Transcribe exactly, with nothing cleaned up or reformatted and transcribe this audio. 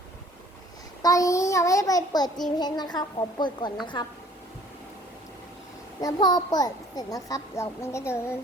ตอนนี้ยังไม่ได้ไปเปิด G P S นะครับ ขอเปิดก่อนนะครับ แล้วพอเปิดเสร็จนะครับ เรามันก็จะ